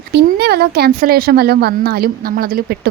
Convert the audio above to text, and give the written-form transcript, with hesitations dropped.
പിന്നെ വല്ല ക്യാൻസലേഷൻ വല്ലതും വന്നാലും നമ്മളതിൽ പെട്ടു.